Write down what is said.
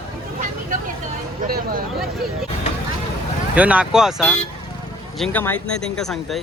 ह्यो नाको असा, जेंका माहित नाही त्यांका सांगताय.